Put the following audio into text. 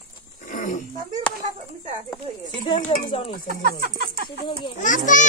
सीधे हम मिसाउनी। सीधे।